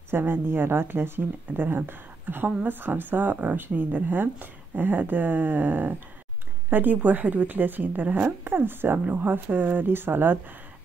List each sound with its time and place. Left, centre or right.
0.1 s a woman's voice: right